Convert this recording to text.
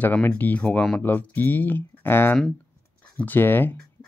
जगह में D होगा, मतलब P N J।